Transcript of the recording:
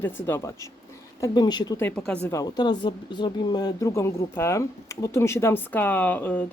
Decydować. Tak by mi się tutaj pokazywało. Teraz zrobimy drugą grupę, bo tu mi się damska.